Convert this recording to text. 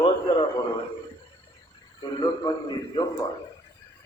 যারা করইন, শরীলত মাঝে নির্জন হয়।